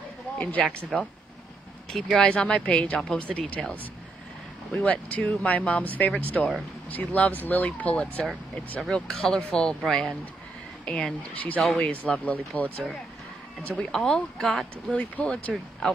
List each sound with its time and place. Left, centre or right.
0.4 s speech: left
0.9 s speech: centre
2.2 s a woman's voice: centre
4.8 s a woman's voice: centre
13.9 s a woman's voice: centre
14.9 s speech: centre